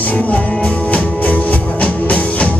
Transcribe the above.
Smile.